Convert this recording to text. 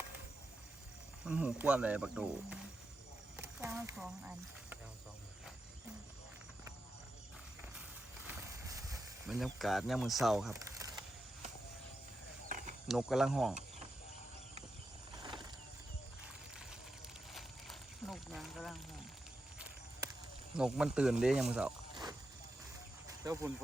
มันฮู้ความได้บักโด อย่างละสองอัน บรรยากาศยามมื้อเช้าครับ นกกำลังฮ้อง นกหยังกำลังฮ้อง นกมันตื่นเด้ยามมื้อเช้า เจ้าพุ่น